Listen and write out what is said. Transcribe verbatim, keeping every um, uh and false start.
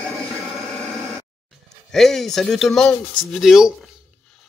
Hey, salut tout le monde, petite vidéo.